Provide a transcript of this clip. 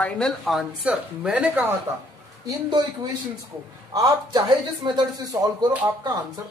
Final answer. मैंने कहा था इन दो इक्वेशंस को आप चाहे जिस मेथड से सॉल्व करो आपका आंसर।